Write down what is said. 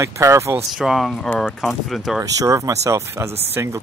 Like powerful, strong, or confident or sure of myself as a single.